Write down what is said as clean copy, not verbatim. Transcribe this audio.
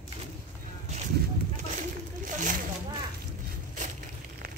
Nó có cứng cứng cứng cứng rồi quá.